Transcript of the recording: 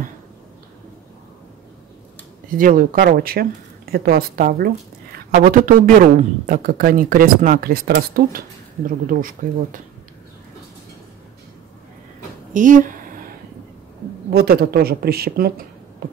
Сделаю короче, эту оставлю. А вот эту уберу, так как они крест-накрест растут друг с дружкой. Вот. И вот это тоже прищипну.